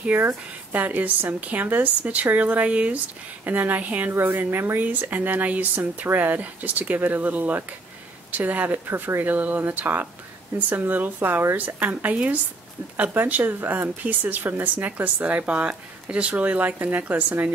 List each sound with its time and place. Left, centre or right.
0.1 s speech: right